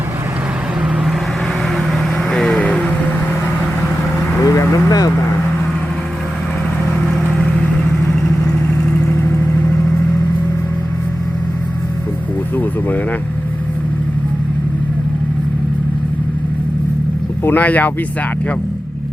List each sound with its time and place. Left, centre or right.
2.3 s vehicle: centre
4.4 s vehicle: left
9.1 s vehicle: left
17.4 s speech: left